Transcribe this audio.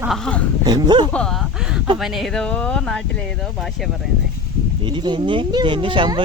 അവൻ ഏതോ നാട്ടിലേതോ ഭാഷ പറയുന്നേ. എടി തന്നെ എന്റെ.